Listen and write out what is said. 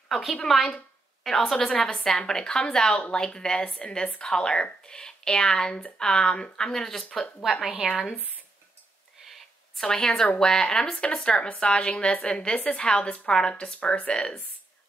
Oh, keep in mind, it also doesn't have a scent, but it comes out like this in this color. And I'm gonna just wet my hands. So my hands are wet, and I'm just gonna start massaging this, and this is how this product disperses.